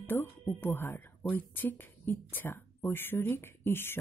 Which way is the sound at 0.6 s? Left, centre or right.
Left.